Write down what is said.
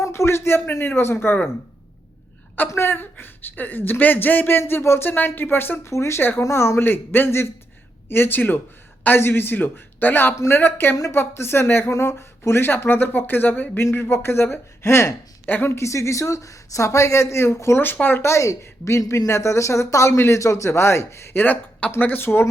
Police দিয়ে আপনি নির্বাচন করবেন? আপনার যেই বেনজির বলছে 90% পুলিশ এখনও আওয়ামী লীগ, বেনজির ইয়ে ছিল, আইজিপি ছিল, তাহলে আপনারা কেমনে ভাবতেছেন এখনও পুলিশ আপনাদের পক্ষে যাবে, বিএনপির পক্ষে যাবে? হ্যাঁ, এখন কিছু কিছু সাফাই খোলস পাল্টাই বিএনপির নেতাদের সাথে তাল মিলিয়ে চলছে ভাই। এরা আপনাকে সোল।